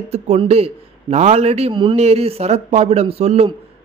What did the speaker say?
கொண்டு நாலடி முன்னேறி சரத்பாபுவிடம் சொல்லும்.